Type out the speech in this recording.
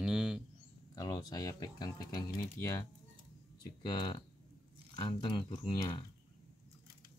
Ini kalau saya pegang-pegang ini dia juga anteng burungnya.